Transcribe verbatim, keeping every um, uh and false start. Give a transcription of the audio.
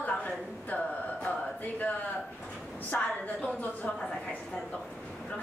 狼人的呃这个杀人的动作之后，他才开始在动。然后。